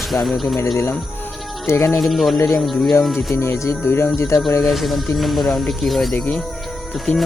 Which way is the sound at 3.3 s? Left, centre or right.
Left.